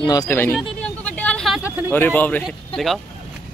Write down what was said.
नमस्ते बहनी। दीदी हमको बर्थडे वाला हाथ पता नहीं। अरे बाप रे, दिखाओ।